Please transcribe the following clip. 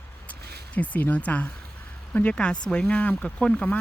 จั่งซี้เนาะจ้ะ บรรยากาศสวยงาม ก็คนก็มา